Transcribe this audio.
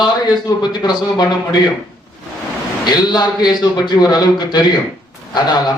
இயேசுவை பத்தி பிரசங்கம் பண்ண முடியும். எல்லாருக்கும் இயேசுவை பற்றி ஒரு அளவுக்கு தெரியும். ஆனால்